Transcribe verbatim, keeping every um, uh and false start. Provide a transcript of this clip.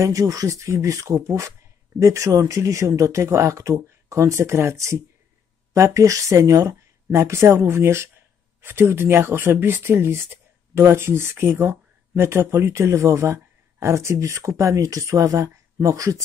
Zachęcił wszystkich biskupów, by przyłączyli się do tego aktu konsekracji. Papież senior napisał również w tych dniach osobisty list do łacińskiego metropolity Lwowa, arcybiskupa Mieczysława Mokrzyckiego.